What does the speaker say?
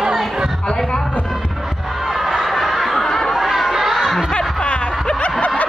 อะไรครับ คันปาก